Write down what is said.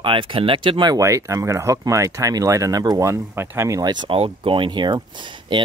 I've connected my white. I'm going to hook my timing light on number one. My timing light's all going here. And